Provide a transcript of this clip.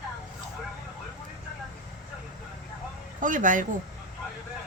거기 말고.